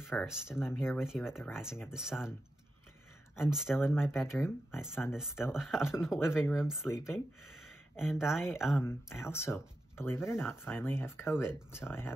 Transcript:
1st, and I'm here with you at the rising of the sun. I'm still in my bedroom. My son is still out in the living room sleeping. And I also, believe it or not, finally have COVID. So I have